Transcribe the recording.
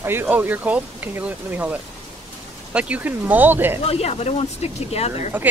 Are you? Oh, you're cold? Okay, here, let me hold it. Like, you can mold it. Well, yeah, but it won't stick together. Okay.